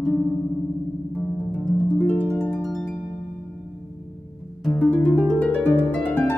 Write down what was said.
(no speech)